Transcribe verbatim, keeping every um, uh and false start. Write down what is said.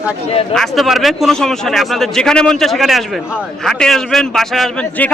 আসতে পারবে, কোনো সমস্যা নেই। আপনাদের যেখানে মন চায় সেখানে আসবেন, হাটে আসবেন, বাসায় আসবেন, যেখানে।